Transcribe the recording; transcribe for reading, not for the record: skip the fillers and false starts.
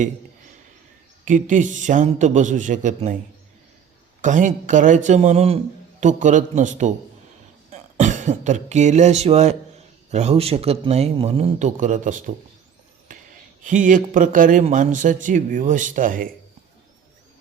की ती शांत बसू शकत नाही. काही करायचं म्हणून तो करत नसतो, तर केल्याशिवाय राहू शकत नाही म्हणून तो करत असतो. ही एक प्रकारे माणसाची व्यवस्था आहे.